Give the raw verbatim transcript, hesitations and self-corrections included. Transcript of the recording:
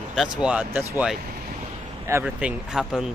That's why that's why everything happened.